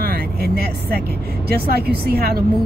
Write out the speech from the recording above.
In that second. Just like you see how the movie.